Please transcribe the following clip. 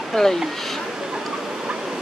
Alai.